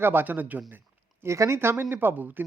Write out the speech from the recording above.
বাঁচানোর জন্যে। এখানেই থামেননি পাবু। তিনি।